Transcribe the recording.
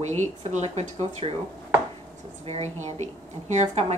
Wait for the liquid to go through. So it's very handy. And here I've got my